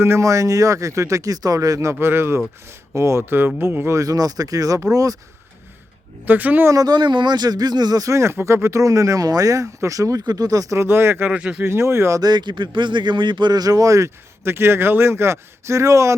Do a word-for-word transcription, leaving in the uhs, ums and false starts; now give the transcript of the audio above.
Немає ніяких, то й такі ставлять на передок. От, е, був колись у нас такий запрос. Так що, ну, а на даний момент зараз бізнес на свинях, поки Петровни немає, то Шелудько тут страдає, коротше, фігньою, а деякі підписники мої переживають, такі як Галинка: "Серега,